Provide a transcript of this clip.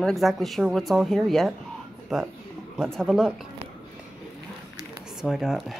Not exactly sure what's all here yet, but let's have a look. So I got